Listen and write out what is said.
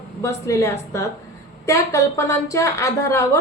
बसलेल्या असतात. त्या कल्पनांच्या आधारावर.